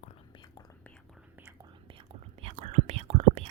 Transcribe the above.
콜롬비아, 콜롬비아, 콜롬비아, 콜롬비아, 콜롬비아, 콜롬비아, 콜롬비아.